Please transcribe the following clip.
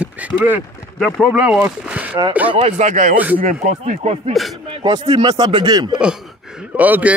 Today, the problem was, what is that guy? What's his name? Costi. Costi messed up the game. Okay.